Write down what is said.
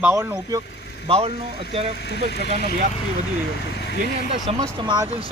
બાવળનો ઉપયોગ, બાવળનો અત્યારે ખૂબ જ પ્રકારનો વ્યાપ વધી રહ્યો છે, જેની અંદર સમસ્ત મહાજન.